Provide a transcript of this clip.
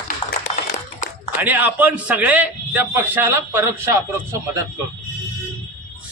आणि आपण सगळे त्या पक्षाला परोक्ष अपरोक्ष मदत करतो.